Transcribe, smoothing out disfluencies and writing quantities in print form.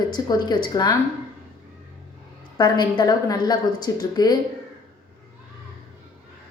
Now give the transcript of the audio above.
வச்சு கொதிக்க வச்சுக்கலாம். பாருங்கள், இந்த அளவுக்கு நல்லா கொதிச்சிட்ருக்கு.